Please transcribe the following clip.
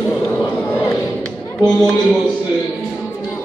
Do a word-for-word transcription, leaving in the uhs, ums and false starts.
Pomolimo se.